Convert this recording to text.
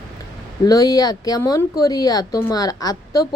লইয়া কেমন করিয়া তোমার আত্ম।